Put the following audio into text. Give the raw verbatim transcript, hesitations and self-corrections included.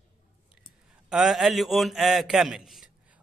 آه قال لي on a camel.